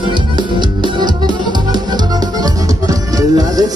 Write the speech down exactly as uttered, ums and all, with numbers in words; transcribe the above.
La